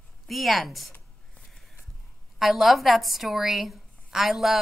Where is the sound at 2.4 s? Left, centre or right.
Centre.